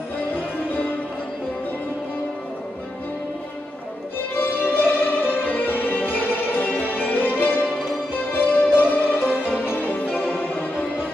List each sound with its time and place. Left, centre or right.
4.4 s music: left